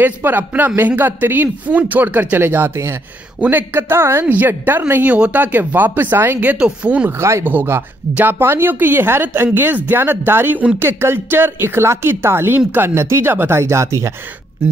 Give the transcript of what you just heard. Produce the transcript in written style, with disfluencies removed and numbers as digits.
मेज पर अपना महंगा तरीन फोन छोड़कर चले जाते हैं। उन्हें कतअन यह डर नहीं होता कि वापस आएंगे तो फोन गायब होगा। जापानियों की यह हैरत अंगेज दयानतदारी उनके कल्चर, इखलाकी तालीम का नतीजा बताई जाती है।